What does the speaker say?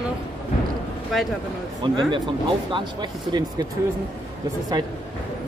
Noch weiter benutzen. Und wenn wir vom Aufladen sprechen für den Fritteusen, das ist halt